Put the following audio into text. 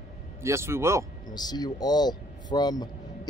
Yes, we will. We'll see you all from